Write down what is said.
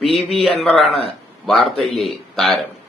PV അൻവറാണ് വാർത്തയിലെ താരം.